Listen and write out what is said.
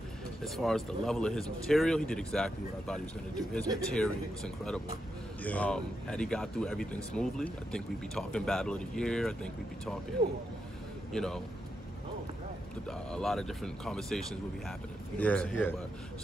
As far as the level of his material, he did exactly what I thought he was going to do. His material was incredible. Yeah. Had he got through everything smoothly, I think we'd be talking Battle of the Year. I think we'd be talking, you know, a lot of different conversations would be happening. You know what I'm saying? But